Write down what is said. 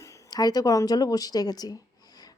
হাঁড়িতে গরম জলও বসিয়ে রেখেছি।